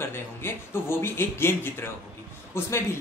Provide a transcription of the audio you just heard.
कर रहे होंगे तो वो भी एक गेम की तरह होगी। उसमें भी।